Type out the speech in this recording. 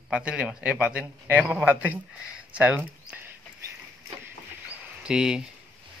Patil ya, Mas? Patin. Apa patin? Saung. Di.